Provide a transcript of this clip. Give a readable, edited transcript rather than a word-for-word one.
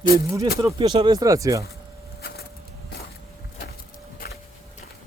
20 rok, pierwsza rejestracja.